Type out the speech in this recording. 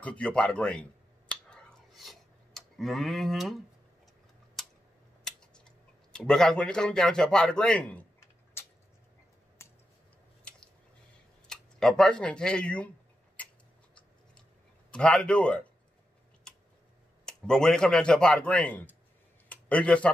Cook you a pot of greens. Because when it comes down to a pot of greens, a person can tell you how to do it. But when it comes down to a pot of greens, it's just something.